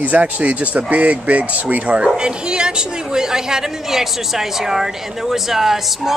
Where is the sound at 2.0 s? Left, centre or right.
Centre.